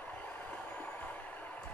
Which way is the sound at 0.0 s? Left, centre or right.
Left.